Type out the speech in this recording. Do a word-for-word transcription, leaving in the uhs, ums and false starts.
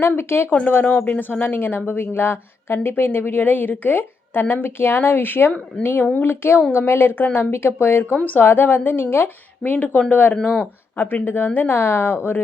தன்னம்பிக்கையே கொண்டு வரும் அப்படின்னு சொன்னால் நீங்கள் நம்புவீங்களா? கண்டிப்பாக இந்த வீடியோவில் இருக்குது தன்னம்பிக்கையான விஷயம். நீங்கள் உங்களுக்கே உங்கள் மேலே இருக்கிற நம்பிக்கை போயிருக்கும். ஸோ அதை வந்து நீங்கள் மீண்டு கொண்டு வரணும் அப்படின்றது வந்து நான் ஒரு.